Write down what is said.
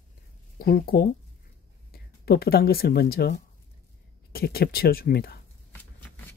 굵고 뻣뻣한 것을 먼저 이렇게 겹쳐 줍니다.